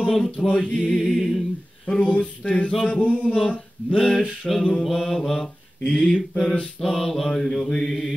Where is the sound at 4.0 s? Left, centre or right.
Centre.